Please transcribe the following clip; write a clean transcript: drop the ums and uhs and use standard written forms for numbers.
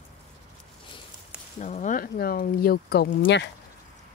Đó, ngon vô cùng nha.